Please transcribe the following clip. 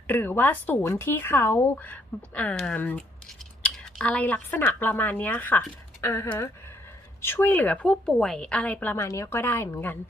หรือว่าศูนย์ที่เขา อะไรลักษณะประมาณนี้ค่ะอ่าฮะ ช่วยเหลือผู้ป่วยอะไรประมาณนี้ก็ได้เหมือนกัน